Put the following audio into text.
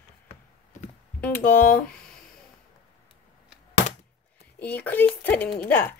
이거 이 크리스탈입니다.